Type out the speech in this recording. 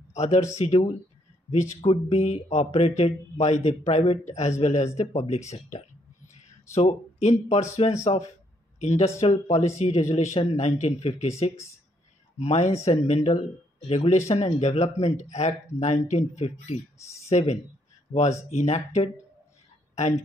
Other schedule which could be operated by the private as well as the public sector. So in pursuance of Industrial Policy Resolution 1956, Mines and Mineral Regulation and Development Act 1957 was enacted and